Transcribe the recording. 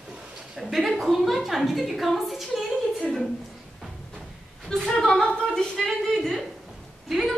Bebek kolumdayken gidip yıkanması için leğeni getirdim. Bu sırada anahtar dişlerindeydi. Leğeni